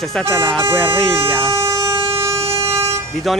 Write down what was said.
C'è stata la guerriglia di Don.